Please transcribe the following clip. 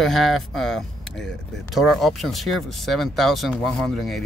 I have the total options here for 7,180.